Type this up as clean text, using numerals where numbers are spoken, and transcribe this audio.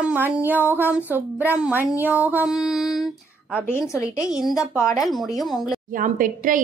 சுப்பிரமணியோகம் சுப்பிரமணியோகம் அப்படின்னு சொல்லிட்டு இந்த பாடல் முடியும். உங்களுக்கு யாம் பெற்ற.